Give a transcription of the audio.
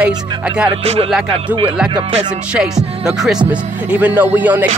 I gotta do it like I do it, like a present chase. No Christmas, even though we on that.